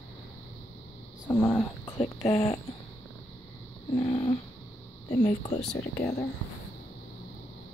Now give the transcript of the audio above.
So I'm going to click that. No, they move closer together.